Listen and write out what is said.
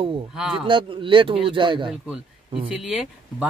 वो, हाँ, जितना लेट हो जाएगा। बिल्कुल, इसीलिए।